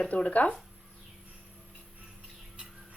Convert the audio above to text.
ചേർത്ത് കൊടുക്കാം.